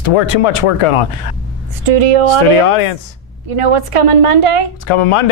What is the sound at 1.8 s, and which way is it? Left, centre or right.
Speech, right.